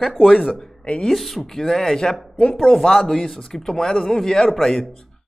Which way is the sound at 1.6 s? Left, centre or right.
Centre.